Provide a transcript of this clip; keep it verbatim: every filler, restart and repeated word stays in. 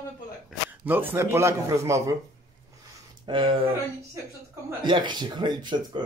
Polaków. Nocne Polaków rozmowy. E, Chronić się przed komarami. Jak się chronić przed